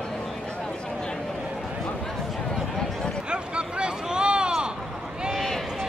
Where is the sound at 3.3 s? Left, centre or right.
Right.